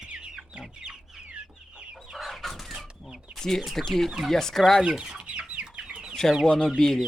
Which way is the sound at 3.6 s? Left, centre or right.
Centre.